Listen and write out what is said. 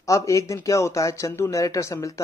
अब एक दिन क्या होता है, चंदू नैरेटर से मिलता।